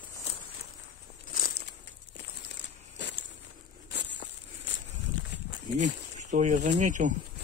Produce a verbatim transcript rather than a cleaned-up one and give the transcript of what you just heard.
И что я заметил?